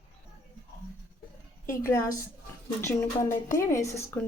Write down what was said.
ఈ గ్లాస్ జున్ను పాలు అయితే వేసేసుకుంటాను.